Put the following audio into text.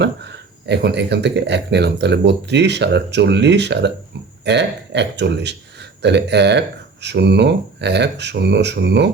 এখন এখান থেকে 1 নিলাম, তাহলে 32 আর 40 আর 1 41, তাহলে 1 0 1 0 0।